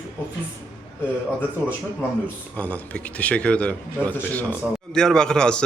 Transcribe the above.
30 adetle uğraşmayı planlıyoruz. Anladım. Peki teşekkür ederim. Murat Bey, sağ Ben teşekkür ederim. Sağ olun. Diyarbakır hası.